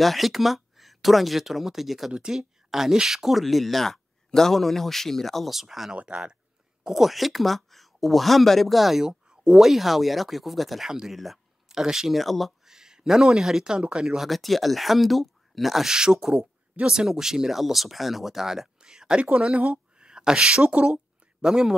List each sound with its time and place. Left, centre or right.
0.0 s speech: centre
5.9 s speech: right
6.8 s speech: centre
9.0 s speech: centre
11.1 s a sound: centre
11.8 s speech: centre
12.6 s speech: centre
15.9 s speech: centre
18.8 s a sound: centre
19.2 s a woman's voice: right